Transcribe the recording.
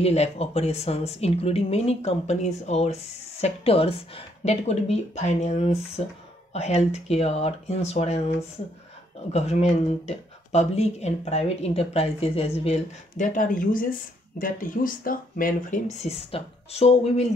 Life operations, including many companies or sectors that could be finance, healthcare, insurance, government, public and private enterprises as well, that use the mainframe system. So we will